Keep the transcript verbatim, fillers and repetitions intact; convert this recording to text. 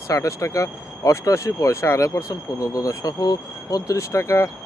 আঠাশ টাকা অষ্টআশি পয়সা, আড়াই পার্সেন্ট প্রণোদনা সহ উনত্রিশ টাকা।